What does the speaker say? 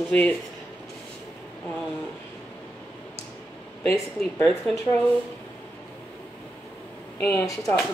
With basically birth control, and she talked.